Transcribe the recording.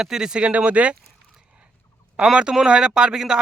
30 সেকেন্ডের মধ্যে। আমার তো মনে হয় না পারবে, কিন্তু।